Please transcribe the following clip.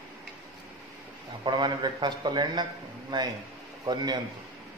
ଆପଣମାନେ ବ୍ରେକଫାଷ୍ଟ କଲେଣି ନା ନାଇଁ? କରିନିଅନ୍ତୁ।